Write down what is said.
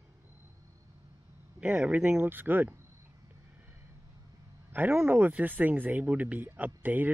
Yeah, everything looks good. I don't know if this thing's able to be updated.